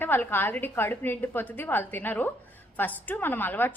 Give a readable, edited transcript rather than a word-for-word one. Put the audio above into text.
వాళ్ళకి ఆల్రెడీ కడుపు నిండిపోతుంది, వాళ్ళు తినరు. ఫస్ట్ మనం అలవాటు.